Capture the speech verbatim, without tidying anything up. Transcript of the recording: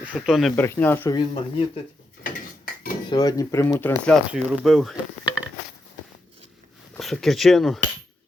Що то не брехня, що він магнітить. Сьогодні пряму трансляцію робив сокирчину.